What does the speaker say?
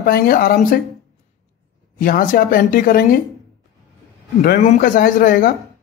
पाएंगे आराम से। यहाँ से आप एंट्री करेंगे। ड्राइंग रूम का साइज रहेगा।